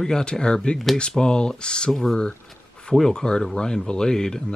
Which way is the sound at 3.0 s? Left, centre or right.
Centre.